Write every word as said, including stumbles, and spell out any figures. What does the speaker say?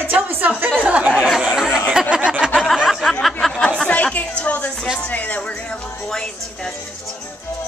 Tell me something. A psychic told us yesterday that we're gonna have a boy in two thousand fifteen.